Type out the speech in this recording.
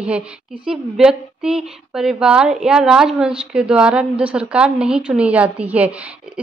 है। किसी व्यक्ति, परिवार या राजवंश के द्वारा जो सरकार नहीं चुनी जाती है।